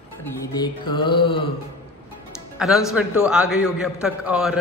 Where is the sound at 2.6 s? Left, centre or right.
Centre.